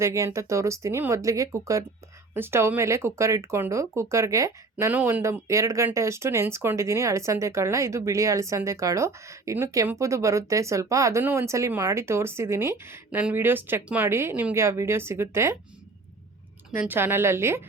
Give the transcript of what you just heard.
ಹೇಗೆ ಅಂತ ತೋರಿಸ್ತೀನಿ. ಮೊದಲಿಗೆ ಕುಕ್ಕರ್ ಸ್ಟವ್ ಮೇಲೆ ಕುಕ್ಕರ್ ಇಟ್ಕೊಂಡು ಕುಕ್ಕರ್ಗೆ ನಾನು ಒಂದು 2 ಗಂಟೆಯಷ್ಟು ನೆನೆಸ್ಕೊಂಡಿದ್ದೀನಿ ಅಲಸಂದೆ ಕಾಳನ್ನ. ಇದು ಬಿಳಿ ಅಲಸಂದೆ ಕಾಳು, ಇನ್ನು ಕೆಂಪುದು ಬರುತ್ತೆ ಸ್ವಲ್ಪ, ಅದನ್ನು ಒಂದ್ಸಲಿ ಮಾಡಿ ತೋರಿಸಿದ್ದೀನಿ. ನನ್ನ ವೀಡಿಯೋಸ್ ಚೆಕ್ ಮಾಡಿ, ನಿಮಗೆ ಆ ವಿಡಿಯೋ ಸಿಗುತ್ತೆ ನನ್ನ ಚಾನಲಲ್ಲಿ.